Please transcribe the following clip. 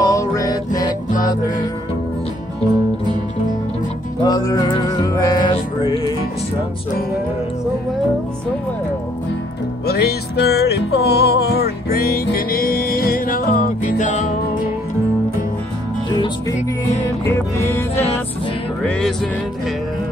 Redneck mother, mother who has raised son so well, so well, so well. Well, he's 34 and drinking in a honky tonk, just kicking hippies' asses and raising hell.